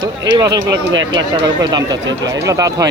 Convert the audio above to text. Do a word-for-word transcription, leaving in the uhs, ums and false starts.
তো এই বাছুরগুলো কিন্তু এক লাখ টাকার উপরে দাম চাচ্ছে। এগুলো এগুলো দাঁত হয়।